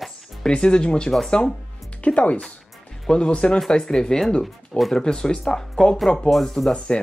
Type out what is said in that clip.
Precisa de motivação? Que tal isso? Quando você não está escrevendo, outra pessoa está. Qual o propósito da cena?